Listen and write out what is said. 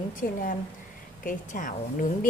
Trên cái chảo nướng điện.